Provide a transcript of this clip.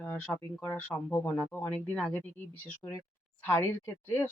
Shopping করা সম্ভব না। তো অনেক দিন আগে থেকেই বিশেষ করে শাড়ির ক্ষেত্রে।